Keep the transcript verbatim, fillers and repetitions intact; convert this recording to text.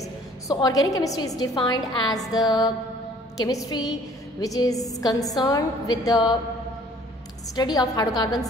So organic chemistry is defined as the chemistry which is concerned with the study of hydrocarbons.